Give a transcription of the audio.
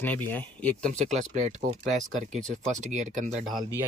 जितने भी हैं एकदम से क्लच प्लेट को प्रेस करके इसे फर्स्ट गियर के अंदर डाल दिया।